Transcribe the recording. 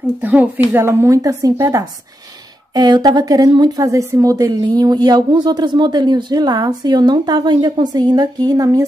Então, eu fiz ela muito assim em pedaço. Eu tava querendo muito fazer esse modelinho e alguns outros modelinhos de laço e eu não tava ainda conseguindo aqui na minha